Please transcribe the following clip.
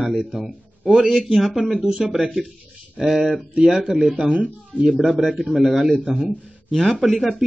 लेता हूँ और एक यहाँ पर मैं दूसरा ब्रैकेट तैयार कर लेता हूँ, ये बड़ा ब्रैकेट में लगा लेता हूँ। यहाँ पर लिखा।